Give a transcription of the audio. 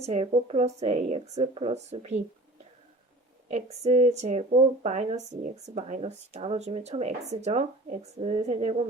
제곱 플러스 ax 플러스 b, x제곱 마이너스 2x 마이너스 나눠주면 처음에 x죠. x 세제곱.